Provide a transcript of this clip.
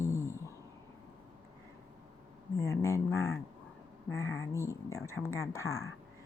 เนื้อแน่นมาก นะคะ นี่เดี๋ยวทำการผ่า